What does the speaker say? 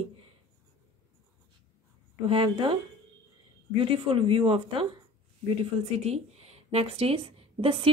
To have the beautiful view of the beautiful city. Next is the